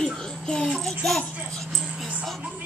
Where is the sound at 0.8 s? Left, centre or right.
Centre.